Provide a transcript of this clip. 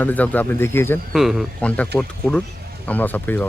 আপনি দেখিয়েছেন, হুম হুম কন্ট্যাক্ট করুন, আমরা সব কিছু।